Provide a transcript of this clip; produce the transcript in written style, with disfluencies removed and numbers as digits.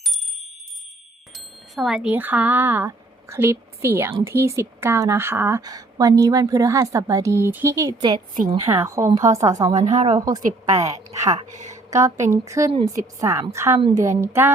สวัสดีค่ะ คลิปเสียงที่ 19 นะคะ วันนี้วันพฤหัสบดีที่ 7 สิงหาคม พศ 2568 ค่ะ ก็เป็นขึ้น 13 ค่ำเดือน